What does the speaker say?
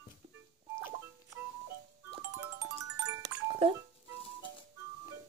Okay.